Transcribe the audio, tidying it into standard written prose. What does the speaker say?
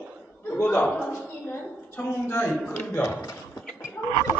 이거다. 청자 이큰 벽.